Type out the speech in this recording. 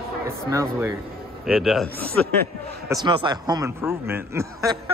It smells weird. It does. It smells like home improvement.